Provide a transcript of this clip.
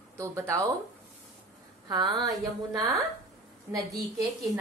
तो बताओ। हाँ, यमुना नदी के किनारे।